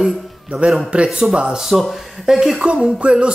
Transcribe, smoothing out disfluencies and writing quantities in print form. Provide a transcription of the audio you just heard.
Davvero un prezzo basso, e che comunque lo